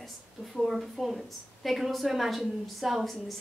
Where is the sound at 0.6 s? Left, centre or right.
Centre.